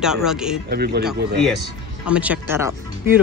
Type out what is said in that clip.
Rugaid. Everybody go there. Yes. I'm gonna check that out. Beautiful.